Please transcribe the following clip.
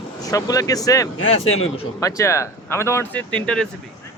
সবগুলো কি সেম? হ্যাঁ, সেম হইব সব। আচ্ছা, আমি তোমার হচ্ছে তিনটা রেসিপি।